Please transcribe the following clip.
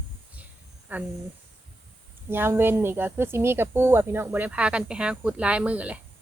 อัน ยามเว้นนี่ก็คือสิมีกระปูอ่ะพี่น้องบ่ได้พากันไปหาขุดหลายมื้อเลย